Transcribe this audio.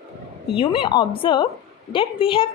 You may observe that we have